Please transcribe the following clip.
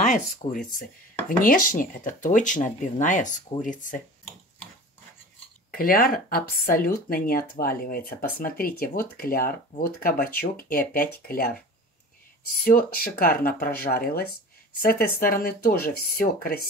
С курицы. Внешне это точно отбивная с курицы. Кляр абсолютно не отваливается. Посмотрите, вот кляр, вот кабачок и опять кляр. Все шикарно прожарилось. С этой стороны тоже все красиво.